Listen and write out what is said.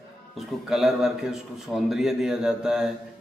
उसको कलर भर के उसको सौंदर्य दिया जाता है।